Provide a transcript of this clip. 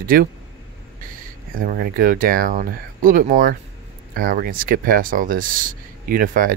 To do. And then we're going to go down a little bit more. We're going to skip past all this unified.